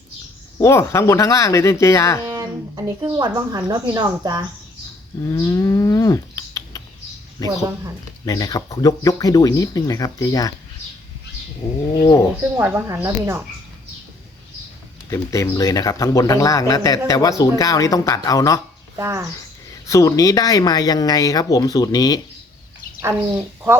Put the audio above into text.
โอ้ทั้งบนทั้งล่างเลยเจยา แม่นอันนี้คืองวดวังหันเนาะพี่น้องจ้า อืม งวดวังหัน ไหนนะครับ ยกให้ดูอีกนิดนึงนะครับ เจยา โอ้ อันนี้คืองวดวังหันเนาะพี่น้อง เต็มเต็มๆเลยนะครับ ทั้งบนทั้งล่างนะ แต่ว่า09นี้ต้องตัดเอาเนาะ จ้า สูตรนี้ได้มายังไงครับผมสูตรนี้ อันขอ